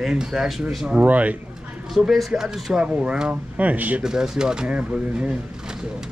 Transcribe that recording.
Manufacturers. Right. So basically, I just travel around and get the best deal I can and put it in here. So.